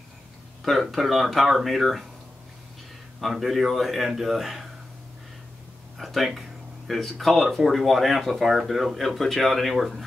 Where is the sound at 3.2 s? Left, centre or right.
Centre.